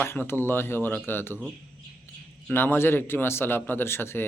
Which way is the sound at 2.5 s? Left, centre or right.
Left.